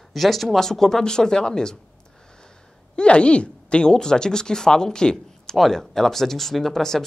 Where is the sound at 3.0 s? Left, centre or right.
Left.